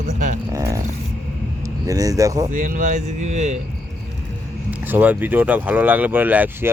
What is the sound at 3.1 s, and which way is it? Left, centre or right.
Speech, right.